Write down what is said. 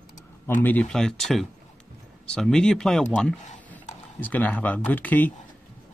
on Media Player 2. So Media Player 1 is going to have our good key.